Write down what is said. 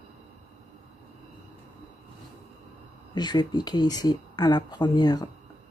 Je vais piquer ici à la première.